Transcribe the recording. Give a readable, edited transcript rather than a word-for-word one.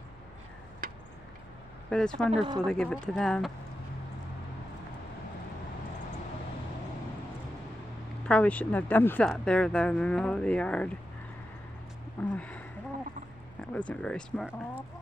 But it's wonderful to give it to them. Probably shouldn't have dumped that there though in the middle of the yard. That wasn't very smart.